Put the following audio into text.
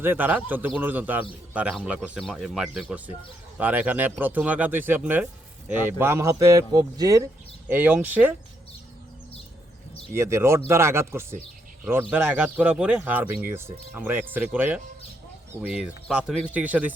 তারা 14-15 জন তার হামলা করছে, মারধর করছে। তার এখানে প্রথম আঘাত হয়েছে আপনার এই বাম হাতের কবজির এই অংশে ইয়েতে রড দ্বারা আঘাত করছে। রড দ্বারা আঘাত করার পরে হাড় ভেঙে গেছে। আমরা এক্স রে করাইয়া খুবই প্রাথমিক চিকিৎসা দিচ্ছি।